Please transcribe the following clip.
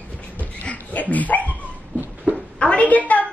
I want to get the.